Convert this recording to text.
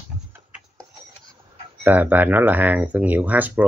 Và nó là hàng thương hiệu Hasbro.